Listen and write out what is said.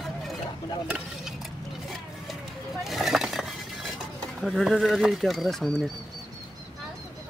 अरे अरे अरे, क्या कर रहा है सामने?